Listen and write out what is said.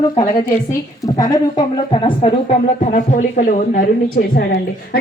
కలగజేసి తన రూపంలో, తన స్వరూపంలో, తన పోలికలో నరుణ్ణి చేశాడండి.